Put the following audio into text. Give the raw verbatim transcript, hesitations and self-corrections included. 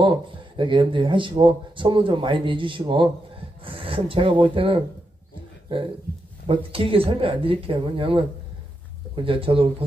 이렇게 여러분들이 하시고 소문 좀 많이 내주시고, 참 제가 볼 때는 뭐 길게 설명 안 드릴게요. 뭐냐면 이제 저도.